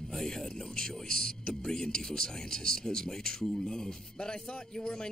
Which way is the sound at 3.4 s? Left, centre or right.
Centre.